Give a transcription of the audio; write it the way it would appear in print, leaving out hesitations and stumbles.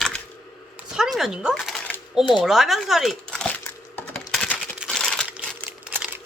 사리면인가? 어머, 라면 사리.